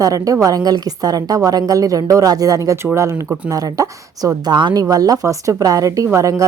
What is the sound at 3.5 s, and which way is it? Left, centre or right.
Speech, right.